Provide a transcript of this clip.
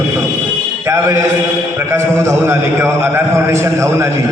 होतं. त्यावेळेस प्रकाश भाऊ धावून आले किंवा आधार फाउंडेशन धावून आली.